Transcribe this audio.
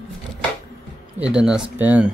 It did not spin.